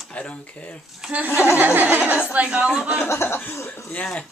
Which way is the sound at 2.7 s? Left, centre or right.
Centre.